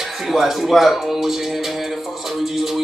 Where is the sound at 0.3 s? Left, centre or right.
Centre.